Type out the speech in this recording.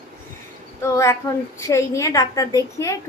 তো এখন সেই নিয়ে ডাক্তার দেখিয়ে একটু।